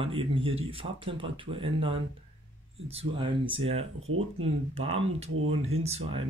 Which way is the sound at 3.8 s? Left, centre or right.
Right.